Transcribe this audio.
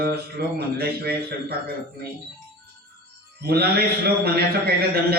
श्लोक म्हणल्याशिवाय स्वयंपाक करत नाही. मुलालाही श्लोक म्हणायचा पहिला दंड.